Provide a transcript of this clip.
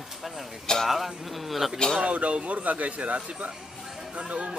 Kan anak jualan. Anak jualan. Kalau udah umur kagak istirahat sih, Pak. Kan udah umur.